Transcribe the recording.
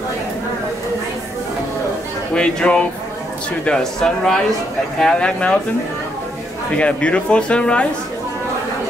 We drove to the sunrise at Cadillac Mountain. We got a beautiful sunrise.